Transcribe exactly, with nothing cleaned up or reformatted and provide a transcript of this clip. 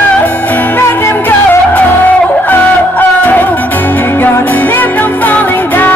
Make them go, oh, oh, oh. You're gonna live, no falling down.